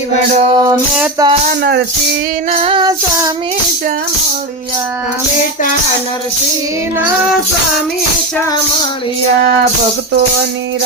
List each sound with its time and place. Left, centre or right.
0.4 s music: centre
2.5 s music: right